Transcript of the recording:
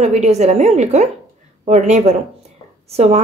Videos எல்லாமே உங்களுக்கு உடனே வரும். ஸோ.